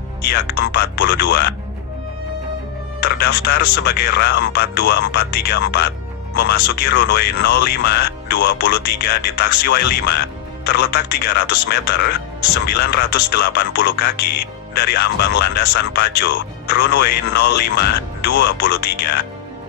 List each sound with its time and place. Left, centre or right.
0.6 s speech: left
3.0 s speech: left